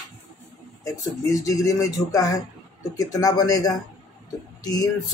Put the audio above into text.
120 degree में झुका है तो कितना बनेगा, तो 300।